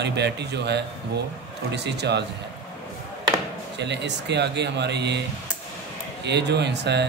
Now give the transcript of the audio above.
Battery जो है वो थोड़ी सी चार्ज है। चलें इसके आगे हमारे ये जो हिस्सा है।